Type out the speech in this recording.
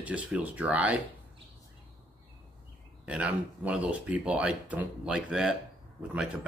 It just feels dry. And I'm one of those people, I don't like that with my tobacco.